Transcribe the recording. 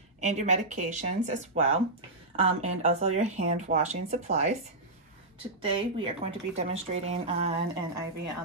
And your medications as well, and also your hand washing supplies. Today we are going to be demonstrating on an IV on